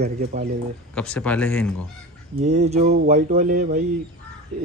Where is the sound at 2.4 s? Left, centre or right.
Right.